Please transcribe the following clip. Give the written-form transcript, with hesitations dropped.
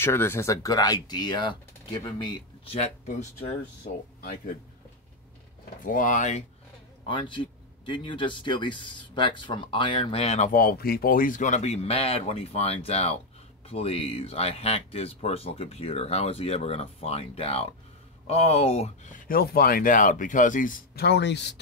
Sure this is a good idea, giving me jet boosters so I could fly? Aren't you? Didn't you just steal these specs from Iron Man of all people? He's going to be mad when he finds out. Please, I hacked his personal computer. How is he ever going to find out? Oh, he'll find out because he's Tony.